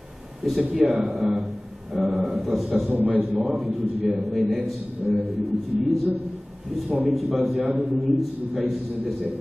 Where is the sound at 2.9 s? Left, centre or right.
Right.